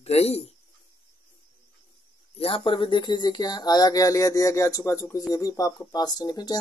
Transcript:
गई। यहाँ पर भी देख लीजिए क्या है, आया गया लिया दिया गया चुका चुकी, ये भी आपका पास्ट इंडेफिनिट।